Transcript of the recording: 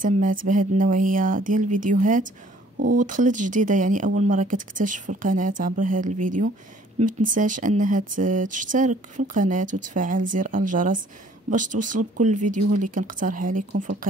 مهتمات بهذه النوعية ديال الفيديوهات ودخلت جديدة، يعني أول مرة كتكتشف القناة عبر هذا الفيديو، ما تنساش انها تشترك في القناة وتفعل زر الجرس باش توصل بكل فيديو اللي كنقترح عليكم في القناة.